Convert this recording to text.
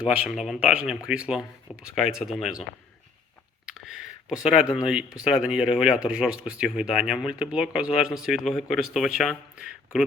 Вашим навантаженням крісло опускається донизу. Посередині є регулятор жорсткості гойдання мультиблока в залежності від ваги користувача.